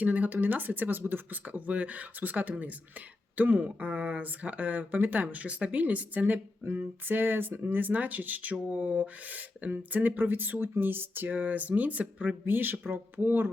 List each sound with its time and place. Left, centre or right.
0.0 s speech: right